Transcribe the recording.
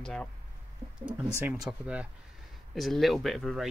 Out, and the same on top of there. There's a little bit of a